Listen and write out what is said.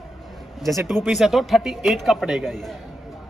जैसे 2 पीस है तो 38 का पड़ेगा ये।